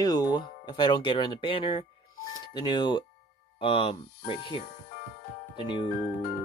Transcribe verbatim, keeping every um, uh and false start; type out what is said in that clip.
New, if I don't get her in the banner, the new, um, right here, the new.